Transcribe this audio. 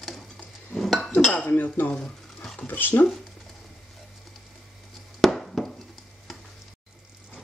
Добавяме отново малко брашно.